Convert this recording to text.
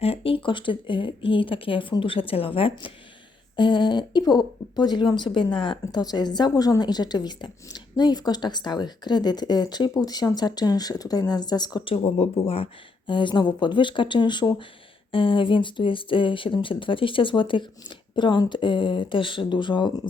I koszty i takie fundusze celowe. I podzieliłam sobie na to, co jest założone i rzeczywiste. No i w kosztach stałych kredyt 3,5 tysiąca, czynsz tutaj nas zaskoczyło, bo była znowu podwyżka czynszu, więc tu jest 720 zł. Prąd też dużo.